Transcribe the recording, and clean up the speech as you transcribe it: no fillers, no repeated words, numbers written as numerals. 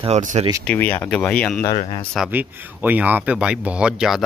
और सृष्टि भी आगे भाई अंदर है सभी। और यहाँ पे भाई बहुत ज़्यादा।